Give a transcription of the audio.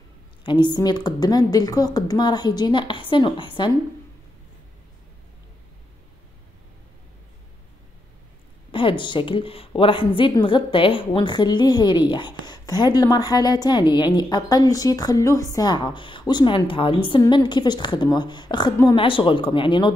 يعني السميد قد ما ندلكوه قد ما راح يجينا أحسن وأحسن بهذا الشكل. وراح نزيد نغطيه ونخليه يريح في هذه المرحلة تاني، يعني أقل شيء تخلوه ساعة. واش معناتها المسمن كيفاش تخدموه؟ خدموه مع شغلكم، يعني.